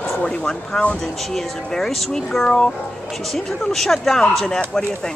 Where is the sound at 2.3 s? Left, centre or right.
Centre.